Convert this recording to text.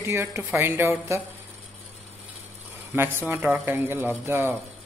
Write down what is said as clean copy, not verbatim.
Here to find out the maximum torque angle of the